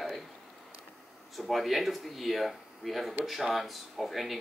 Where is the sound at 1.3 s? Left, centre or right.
Centre.